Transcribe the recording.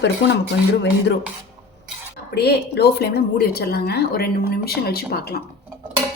பருப்பும் நமக்கு வந்துடும், வெந்துடும். அப்படியே லோ ஃப்ளேமில் மூடி வச்சிடலாங்க. ஒரு 2-3 நிமிஷம் கழித்து பார்க்கலாம்.